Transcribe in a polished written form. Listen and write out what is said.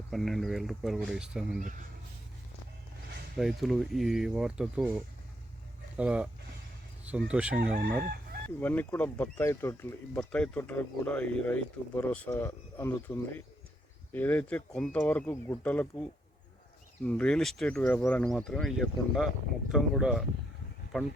12,000 రూపాయలు కూడా ఇస్తామని చెప్పి రైతులు ఈ వార్తతో చాలా సంతోషంగా ఉన్నారు. ఇవన్నీ కూడా బత్తాయి తోటలు. ఈ బత్తాయి తోటలకు కూడా ఈ రైతు భరోసా అందుతుంది. ఏదైతే కొంతవరకు గుట్టలకు రియల్ ఎస్టేట్ వ్యాపారాన్ని మాత్రమే ఇవ్వకుండా మొత్తం కూడా పంట.